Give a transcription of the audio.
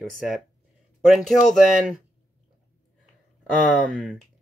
Set. But until then,